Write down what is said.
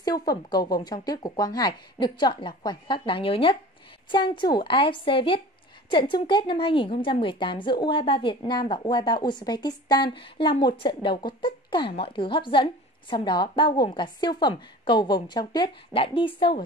Siêu phẩm cầu vồng trong tuyết của Quang Hải được chọn là khoảnh khắc đáng nhớ nhất. Trang chủ AFC viết, trận chung kết năm 2018 giữa U23 Việt Nam và U23 Uzbekistan là một trận đấu có tất cả mọi thứ hấp dẫn, trong đó bao gồm cả siêu phẩm cầu vồng trong tuyết đã đi sâu vào.